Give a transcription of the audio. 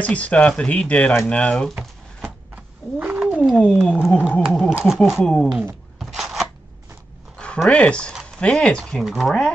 Stuff that he did, I know. Ooh. Chris Finch, congrats.